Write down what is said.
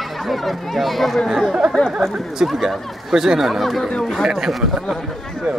छु पिकाः? क्वेसन न।